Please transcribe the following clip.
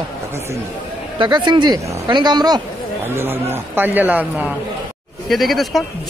तखत सिंह जी। कणी गाम रो? पाल्यालाल मोहा। पाल्यालाल मोहा। ये देखिए दर्शकों,